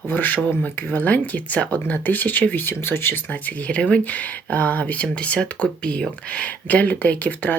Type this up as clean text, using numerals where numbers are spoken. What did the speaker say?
В грошовому еквіваленті це 1816 гривень 80 копійок. Для людей, які втратили